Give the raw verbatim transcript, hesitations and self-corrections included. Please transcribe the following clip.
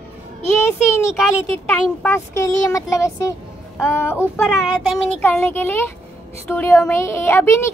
ये ऐसे ही निकाली थी टाइम पास के लिए, मतलब ऐसे ऊपर आया था मैं निकालने के लिए स्टूडियो में। ये अभी।